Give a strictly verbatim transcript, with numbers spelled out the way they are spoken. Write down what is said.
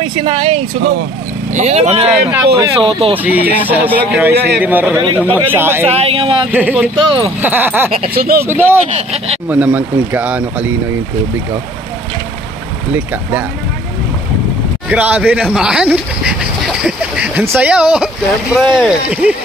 May sinaing, sunog. Yan naman. Ano yan? Risotto. Jesus Christ, hindi marunong Magaling magsaing. Magsaing ang mga grupong to. Sunog. Sunog! Mo naman kung gaano kalinaw yung tubig, oh. Look at that. Grabe naman! Ang saya, oh! Siyempre.